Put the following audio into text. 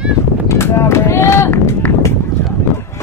Good job, Brandon.